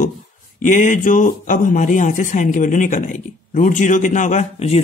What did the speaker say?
ये जो अब हमारे यहाँ से साइन की वैल्यू निकल आएगी, √0 कितना होगा? 0।